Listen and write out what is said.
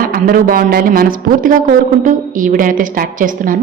అందరూ బాగుండాలి మనస్ఫూర్తిగా కోరుకుంటూ ఈ వీడియో అయితే స్టార్ట్ చేస్తున్నాను.